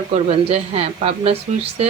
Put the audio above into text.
করবেন যে হ্যাঁ, পাবনা সুইটসে।